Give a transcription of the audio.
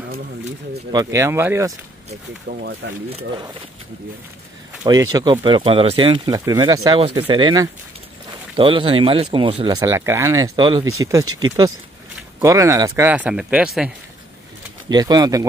No, no son lisos. Porque eran varios. Es que como están lisos. Oye, Choco, pero cuando recién las primeras aguas que serena, todos los animales como las alacranes, todos los bichitos chiquitos, corren a las caras a meterse. Y es cuando te encuentras.